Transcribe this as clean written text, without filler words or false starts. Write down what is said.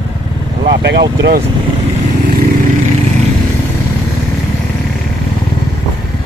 Vamos lá, pegar o trânsito.